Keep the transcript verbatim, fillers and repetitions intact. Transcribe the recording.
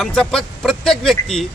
आमचा प प्रत्येक व्यक्ती.